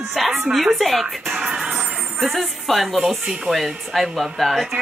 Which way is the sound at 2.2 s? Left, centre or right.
Centre.